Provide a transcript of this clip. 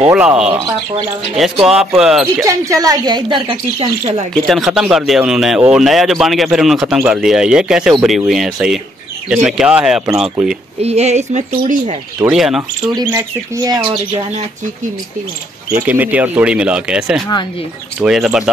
पोला। इसको आप किचन चला गया, इधर का किचन चला गया, किचन खत्म कर दिया उन्होंने। वो नया जो बन गया फिर उन्होंने खत्म कर दिया। ये कैसे उभरी हुई है सही? इसमें क्या है अपना कोई? ये इसमें तूड़ी है। तूड़ी है ना, तूड़ी मिक्स की है और जो है ना चीकी मिट्टी है, चीकी मिट्टी और तूड़ी मिला के ऐसे। हाँ जी। तो ये जबरदस्त।